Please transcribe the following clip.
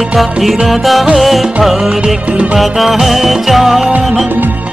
का इरादा है और एक वादा है जानम।